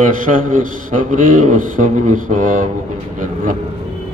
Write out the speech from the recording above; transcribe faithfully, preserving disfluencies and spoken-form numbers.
শাহরুস Sabri ওয়াস সাবরু সাওয়াবুহুল জান্নাহ।